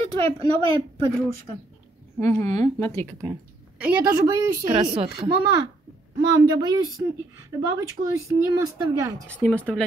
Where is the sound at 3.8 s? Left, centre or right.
Centre.